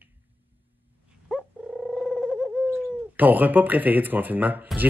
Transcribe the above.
Ton repas préféré du confinement? J'ai